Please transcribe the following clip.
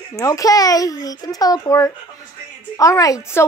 Okay, he can teleport. Alright, so